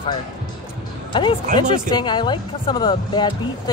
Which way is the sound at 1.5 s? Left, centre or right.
Centre.